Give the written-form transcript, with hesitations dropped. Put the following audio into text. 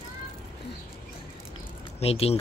Made in.